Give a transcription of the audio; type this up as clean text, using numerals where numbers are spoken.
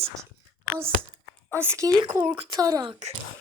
Askeri korkutarak.